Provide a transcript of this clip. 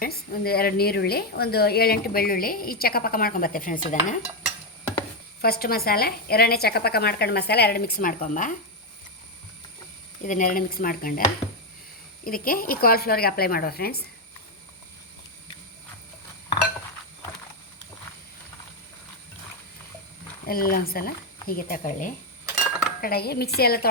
Friends, ಒಂದು ಎರಡು ನೀರುಳ್ಳಿ, ಒಂದು ಏಳೆಂಟು ಬೆಳ್ಳುಳ್ಳಿ ಈ ಚಕಪಕ ಮಾಡ್ಕೊಂಬತ್ತೆ ಫ್ರೆಂಡ್ಸ್. ಇದನ್ನು ಫಸ್ಟ್ ಮಸಾಲೆ, ಎರಡನೇ ಚಕಪಕ ಮಾಡ್ಕೊಂಡು ಮಸಾಲೆ ಎರಡು ಮಿಕ್ಸ್ ಮಾಡ್ಕೊಂಬ. ಇದನ್ನೆರಡು ಮಿಕ್ಸ್ ಮಾಡ್ಕೊಂಡು ಇದಕ್ಕೆ ಈ ಕಾಲ್ಫ್ಲವರ್ಗೆ ಅಪ್ಲೈ ಮಾಡುವ ಫ್ರೆಂಡ್ಸ್. ಎಲ್ಲ ಒಂದ್ಸಲ ಹೀಗೆ ತಗೊಳ್ಳಿ. ಕಡೆಗೆ ಮಿಕ್ಸಿಯೆಲ್ಲ.